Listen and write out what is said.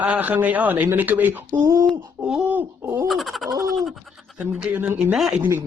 Ka ngayon, ay nanay ko ay, oo, oo, oo, oo. Sabi kayo ng ina, ay dinig.